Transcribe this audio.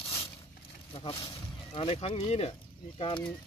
นะครับ ในครั้งนี้เนี่ยมีการ